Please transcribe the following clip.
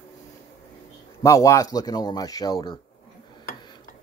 My wife's looking over my shoulder.